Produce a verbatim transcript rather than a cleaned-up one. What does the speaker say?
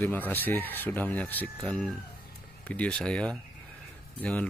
Terima kasih sudah menyaksikan video saya. Jangan